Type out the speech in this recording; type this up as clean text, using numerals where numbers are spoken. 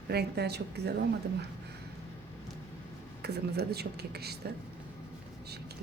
Renkler çok güzel olmadı mı? Kızımıza da çok yakıştı. Bu şekilde.